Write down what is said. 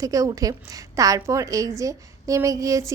থেকে উঠে তারপর এই যে নেমে গিয়েছি।